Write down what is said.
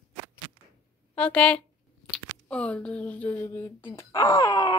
Okay.